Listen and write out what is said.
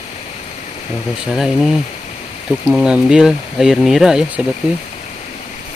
Kalau nggak salah ini untuk mengambil air nira ya sahabatku ya.